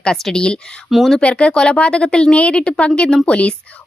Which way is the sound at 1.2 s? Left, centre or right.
Centre.